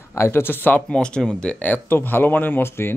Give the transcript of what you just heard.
আর এটা হচ্ছে সফট মসলিনের মধ্যে, এত ভালো মানের মসলিন।